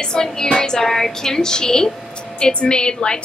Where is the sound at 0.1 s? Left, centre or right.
Centre.